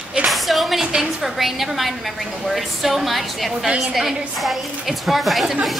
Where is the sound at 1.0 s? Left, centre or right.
Centre.